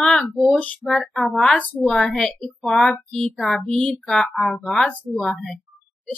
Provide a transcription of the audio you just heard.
गोश बर आवाज़ हुआ है, एक ख्वाब की ताबीर का आगाज़ हुआ है।